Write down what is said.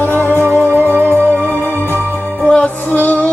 忘。